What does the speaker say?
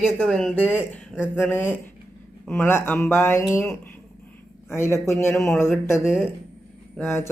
ഒക്കെ വെന്ത് ഇതൊക്കെയാണ് നമ്മളെ അമ്പാങ്ങയും അയിലക്കുഞ്ഞനും മുളകിട്ടത്.